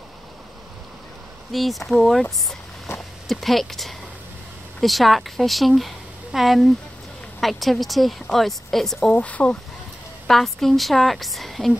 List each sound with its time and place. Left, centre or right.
1.5 s a woman's voice: centre
3.3 s a woman's voice: centre
9.1 s speech: left
10.2 s a woman's voice: centre